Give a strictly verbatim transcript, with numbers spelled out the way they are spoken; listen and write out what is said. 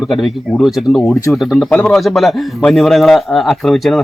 കടുവയ്ക്ക് കൂട് വെച്ചിട്ടുണ്ട്, ഓടിച്ചു വിട്ടിട്ടുണ്ട്. പല പ്രാവശ്യം പല വന്യമൃഗങ്ങളെ ആ, ആക്രമിച്ചതിനെ.